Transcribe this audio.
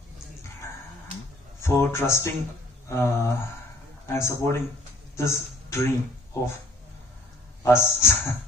For trusting and supporting this dream of us.